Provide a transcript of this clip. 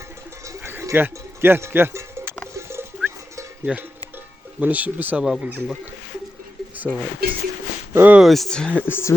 Gel gel gel. Gel. Bunu bu sabah buldum bak. Bu sabah ikisi. Oo, üstüme.